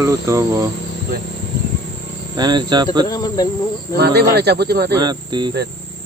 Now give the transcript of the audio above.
Lu dawa. Nek cabut Mati malah cabut mati. Mati. Ben.